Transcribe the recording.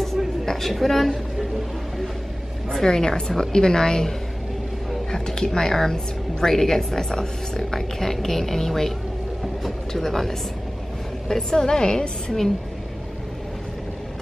Bash your foot on. It's very narrow, so even I have to keep my arms right against myself, so I can't gain any weight to live on this. But it's still nice. I mean,